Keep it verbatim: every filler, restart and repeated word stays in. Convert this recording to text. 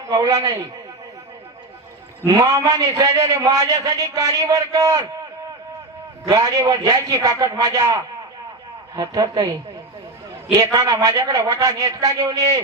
पावला नाही. मामाने सांगितले, माझ्यासाठी गाडीवर कर, गाडीवर घ्यायची ताकद माझ्या हातात आहे. येताना माझ्याकडे वटा नेटका घेऊन ये.